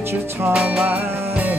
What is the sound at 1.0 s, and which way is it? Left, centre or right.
Music, right.